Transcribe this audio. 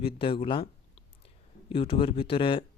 বিদ্যাগুলা ইউটিউবের ভিতরে।